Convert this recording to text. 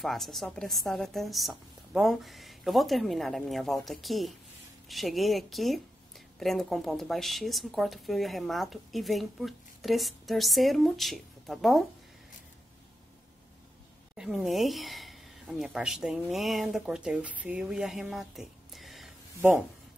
Fácil, é só prestar atenção, tá bom? Eu vou terminar a minha volta aqui, cheguei aqui, prendo com ponto baixíssimo, corto o fio e arremato e venho por terceiro motivo, tá bom? Terminei a minha parte da emenda, cortei o fio e arrematei. Bom,